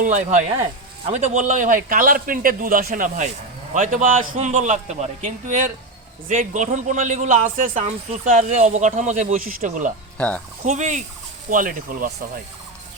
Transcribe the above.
নাই ভাই। হ্যাঁ, আমি তো বললাম ভাই, কালার প্রিন্টে দুধ আসে না ভাই, হয়তো বা সুন্দর লাগতে পারে, কিন্তু এর যে গঠন প্রণালীগুলো আছে, চামচুচার যে অবকাঠামো, যে বৈশিষ্ট্যগুলো, খুবই কোয়ালিটিফুল বাচ্চা ভাই।